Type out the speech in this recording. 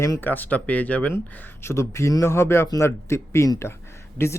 Same কাজটা পেয়ে যাবেন, শুধু ভিন্ন হবে আপনার পিনটা।